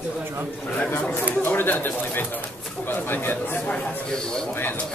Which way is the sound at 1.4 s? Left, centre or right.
Left.